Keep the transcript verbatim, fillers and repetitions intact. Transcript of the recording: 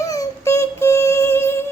ఇంటికి.